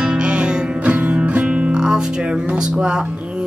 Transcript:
And after Moskva, you